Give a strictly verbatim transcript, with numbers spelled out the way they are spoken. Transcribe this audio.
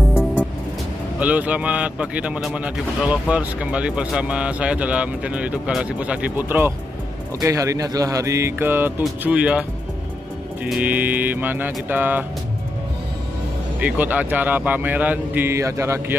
Halo, selamat pagi teman-teman Adi Putro Lovers. Kembali bersama saya dalam channel YouTube Garasi Bos Adi Putro. Oke, hari ini adalah hari ketujuh ya, di mana kita ikut acara pameran di acara G I A.